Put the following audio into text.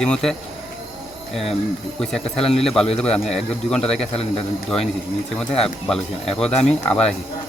মধ্যে কইছে একটা স্যালাইন নিলে ভালো হয়ে যাবে। আমি 1-2 ঘন্টা রেখে স্যালাইন ধরে নিয়েছি, নিচের মধ্যে ভালো হয়েছে। এরপর আমি আবার আসি।